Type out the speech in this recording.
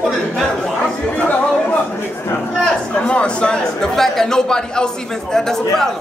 Yes. Come on, son. The fact that nobody else even, that's a problem.